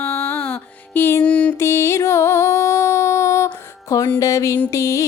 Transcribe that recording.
ఇంతిరో కొండవీటి.